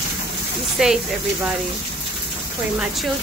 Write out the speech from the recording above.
Be safe, everybody. Pray my children.